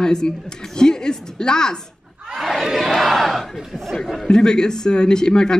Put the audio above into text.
Heißen. Hier ist Lars. Lübeck ist nicht immer ganz